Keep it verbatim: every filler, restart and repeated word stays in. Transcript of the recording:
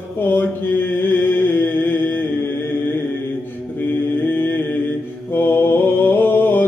ο Κύριος.